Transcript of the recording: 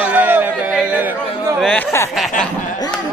Le pegó.